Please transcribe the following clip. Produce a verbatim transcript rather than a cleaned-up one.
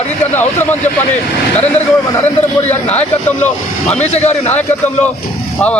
వర్గీకరణ అవసరమని చెప్పని నరేంద్ర నరేంద్ర మోడీ గారి నాయకత్వంలో, అమిత్ షా గారి నాయకత్వంలో. ఆ,